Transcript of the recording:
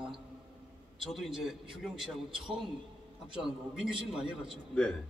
저도 이제 효경 씨하고 처음 합주하는 거고 민규 씨는 많이 해봤죠? 네.